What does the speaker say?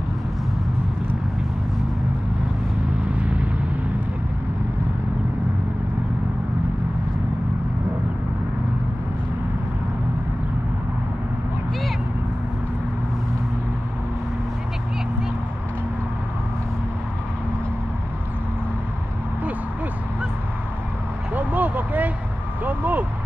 Push, push. Don't move, okay? Don't move.